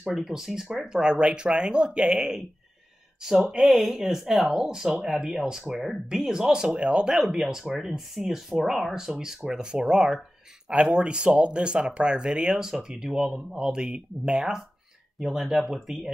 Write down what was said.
Squared equals C squared for our right triangle. Yay! So A is L, so that'd be L squared. B is also L, that would be L squared. And C is 4R, so we square the 4R. I've already solved this on a prior video, so if you do all the math, you'll end up with the